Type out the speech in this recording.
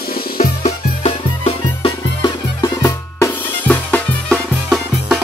(no speech)